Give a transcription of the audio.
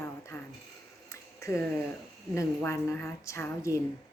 เราทาน คือ1วันนะคะ เช้าเย็น